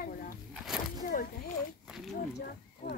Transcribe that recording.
Ascolta, hey, Giorgia, qua.